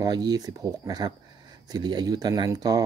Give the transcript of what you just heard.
2526 นะครับ สิริอายุตอนนั้นก็